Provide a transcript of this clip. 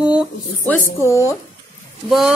उसको।